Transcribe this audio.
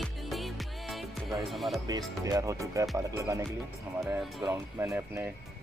तो गाइस हमारा बेस तैयार हो चुका है पालक लगाने के लिए। हमारे ग्राउंड मैंने अपने